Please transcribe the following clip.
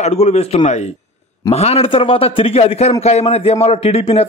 అడుగులు వేస్తున్నాయి. మహానాడు తర్వాత తిరిగి అధికారం ఖాయమనే ధీమాలో టీడీపీ నేతలు.